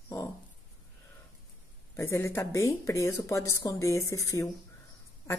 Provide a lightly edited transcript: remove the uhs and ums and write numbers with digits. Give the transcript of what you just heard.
Ó. Mas ele tá bem preso, pode esconder esse fio.